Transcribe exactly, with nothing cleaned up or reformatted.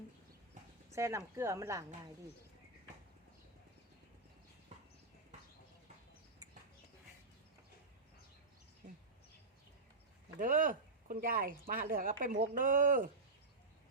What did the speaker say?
แช่น้ำเกลือมันล้างง่ายดี เด้อคุณยายมาเหลือก็ไปหมกเด้อ